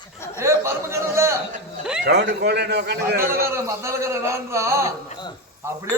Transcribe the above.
ஏ பரம கடவுளே. கவுண்டு கோலன்னு உட்காந்து. மத்தாளக்காரன்ன்றா அப்படியே.